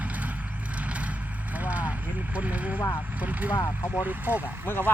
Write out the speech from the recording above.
เพราะว่าเห็นคนในรู้ว่าคนที่ว่าเขาบริโภคอ่ะเหมือนกับว่า